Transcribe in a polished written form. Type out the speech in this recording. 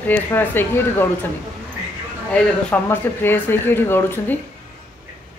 Fresh fresh ହେଇକି ଏଠି ଗଡ଼ୁଛନ୍ତି। ଏଇ ଦେଖ, ସମସ୍ତେ ଫ୍ରେଶ୍ ହେଇକି ଏଠି ଗଡ଼ୁଛନ୍ତି।